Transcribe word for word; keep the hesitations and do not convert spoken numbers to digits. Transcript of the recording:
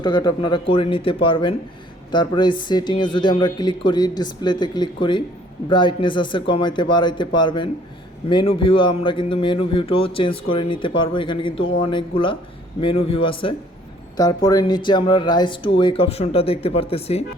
ছোটোখাটো আপনারা করে নিতে পারবেন। তারপরে এই সেটিংয়ে যদি আমরা ক্লিক করি, ডিসপ্লেতে ক্লিক করি, ব্রাইটনেস আছে, কমাইতে বাড়াইতে পারবেন। মেনু ভিউ, আমরা কিন্তু মেনু ভিউটাও চেঞ্জ করে নিতে পারবো। এখানে কিন্তু অনেকগুলা মেনু ভিউ আছে। তারপরে নিচে আমরা রাইজ টু ওয়েক অপশনটা দেখতে পারতেছি।